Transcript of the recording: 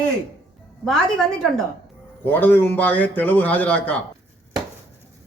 വാദി വന്നിട്ടുണ്ടോ? കോടതി മുമ്പാകെ തെളിവ് ഹാജരാക്കാം.